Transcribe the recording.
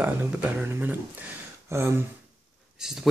That a little bit better in a minute. This is the